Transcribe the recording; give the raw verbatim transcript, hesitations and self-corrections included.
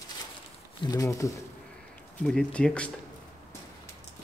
Я думал, тут будет текст.